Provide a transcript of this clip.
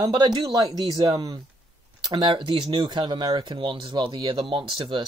But I do like these new kind of American ones as well, the Monsterverse